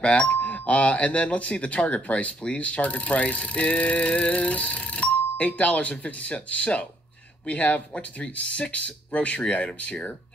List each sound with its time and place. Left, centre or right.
0.0 s speech: left